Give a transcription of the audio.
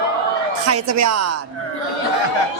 ใครจะไปอ่าน